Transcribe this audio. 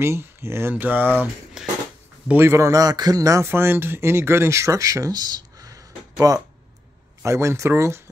And believe it or not, I could not find any good instructions, but I went through.